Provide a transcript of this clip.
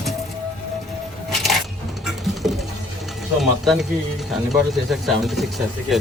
So మొత్తానికి అన్ని bottles వేసాక 76 SK.